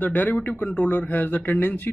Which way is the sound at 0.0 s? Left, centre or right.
Left.